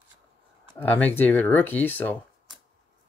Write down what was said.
McDavid rookie, so.